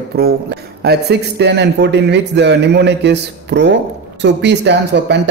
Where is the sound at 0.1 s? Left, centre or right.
Right.